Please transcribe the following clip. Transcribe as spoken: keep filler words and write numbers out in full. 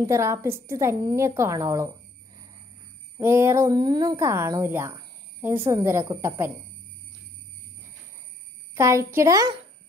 Therapist തന്നെ കാണോളൂ, വേറെ ഒന്നും കാണൂല. ഈ സുന്ദരക്കുട്ടപ്പൻ കഴിക്കടാ.